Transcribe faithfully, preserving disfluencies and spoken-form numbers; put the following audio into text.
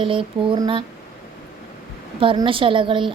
പൂർണ പർണശാലകളിൽ.